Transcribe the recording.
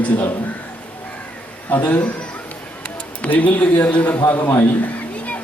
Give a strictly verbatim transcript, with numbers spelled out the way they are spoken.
താണ്. അത് റീബിൽഡ് കേരളയുടെ ഭാഗമായി.